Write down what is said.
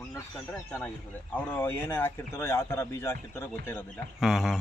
ನಟ್ಕೊಂಡ್ರೆ ಚೆನ್ನಾಗಿರ್ತದೆ. ಅವರು ಏನೇ ಹಾಕಿರ್ತಾರೋ, ಯಾವ ಥರ ಬೀಜ ಹಾಕಿರ್ತಾರೋ ಗೊತ್ತಿರೋದಿಲ್ಲ. ಹಾಂ ಹಾಂ.